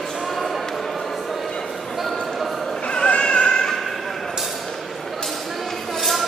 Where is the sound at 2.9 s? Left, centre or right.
Left.